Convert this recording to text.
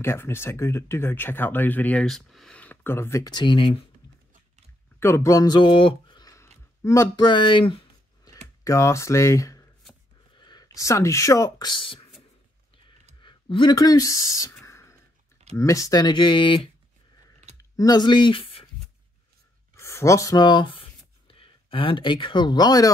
Get from this set, do go check out those videos. Got a Victini, got a Bronzor, Mudbray, Ghastly, Sandy Shocks, Reuniclus, Mist Energy, Nuzleaf, Frosmoth, and a Koraidon.